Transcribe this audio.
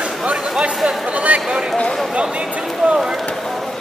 Watch the leg, Bodie. Don't lean too forward.